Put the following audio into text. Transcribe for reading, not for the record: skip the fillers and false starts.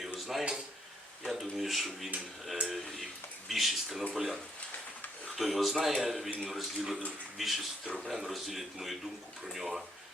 Його знаю. Я думаю, що він і більшість тернополян, хто його знає, більшість тернополян розділить мою думку про нього.